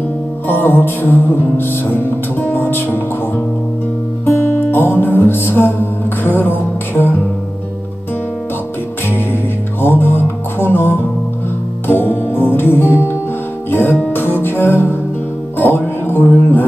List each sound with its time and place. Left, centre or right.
0.5 s music: left
2.6 s speech: left
4.3 s music: left
9.1 s music: left